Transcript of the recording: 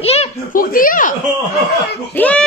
ए, फुक्दियो। ए।